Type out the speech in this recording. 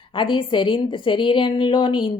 అది శరీరంలోని.